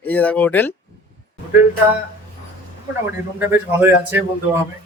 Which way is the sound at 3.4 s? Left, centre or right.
Centre.